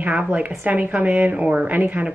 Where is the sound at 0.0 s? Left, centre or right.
Right.